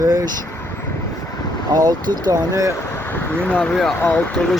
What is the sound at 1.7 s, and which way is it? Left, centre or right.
Speech, right.